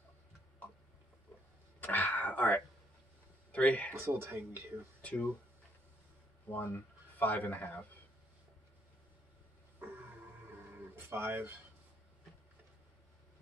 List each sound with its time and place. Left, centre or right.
1.8 s a sound: left
3.5 s speech: left
3.9 s speech: right
5.0 s speech: centre
6.5 s speech: left
11.0 s speech: right